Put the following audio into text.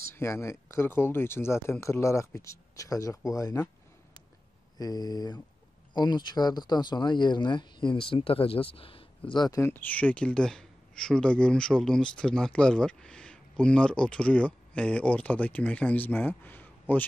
Yani kırık olduğu için zaten kırılarak bir çıkacak bu ayna. Onu çıkardıktan sonra yerine yenisini takacağız. Zaten şu şekilde şurada görmüş olduğunuz tırnaklar var. Bunlar oturuyor ortadaki mekanizmaya. O